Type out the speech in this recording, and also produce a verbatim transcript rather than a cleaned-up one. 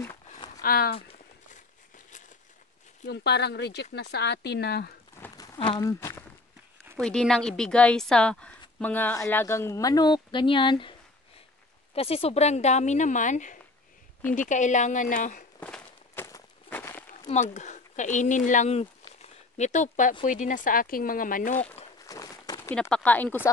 Ah, uh, yung parang reject na sa atin na um, pwede nang ibigay sa mga alagang manok, ganyan. Kasi sobrang dami naman, hindi kailangan na magkainin lang ito, pa, pwede na sa aking mga manok. Pinapakain ko sa